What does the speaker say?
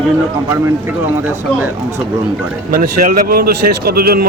বিভিন্ন কম্পার্টমেন্ট থেকেও আমাদের সঙ্গে অংশগ্রহণ করে। মানে শিয়ালদা পর্যন্ত শেষ কতজন?